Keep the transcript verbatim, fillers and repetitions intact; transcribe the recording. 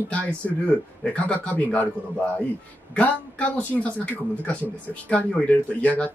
対する感覚過敏がある子の場合、眼科の診察が結構難しいんですよ。光を入れると嫌がっ